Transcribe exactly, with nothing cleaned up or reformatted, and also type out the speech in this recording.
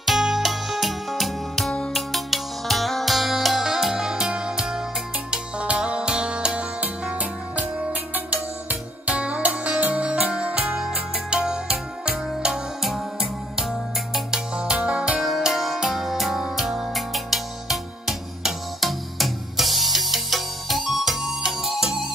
(no speech)